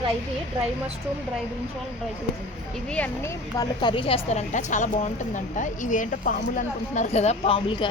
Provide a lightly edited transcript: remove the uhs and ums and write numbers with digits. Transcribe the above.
ఇది dry mushroom, dry brinjal, dry chillies. ఇవి అన్నీ వాళ్ళు కర్రీ చేస్తారంట, చాలా బాగుంటుందంట. ఇవి ఏంటో పాములు అనుకుంటున్నారు కదా, పాములు.